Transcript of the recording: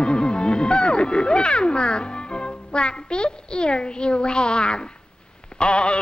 Oh, Grandma, what big ears you have. All